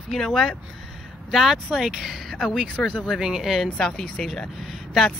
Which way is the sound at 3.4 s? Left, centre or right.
Centre.